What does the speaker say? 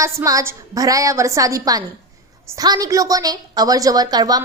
જ ભરાયા વરસાદી પાણી. સ્થાનિક લોકોને અવરજવર કરવા.